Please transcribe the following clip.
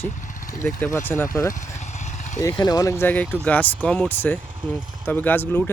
দেখতে পাচ্ছেন আপনারা, এখানে অনেক জায়গায় একটু গাছ কম উঠছে, তবে গাছগুলো উঠে।